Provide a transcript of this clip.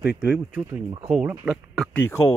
Tưới tưới một chút thôi nhưng mà khô lắm, đất cực kỳ khô.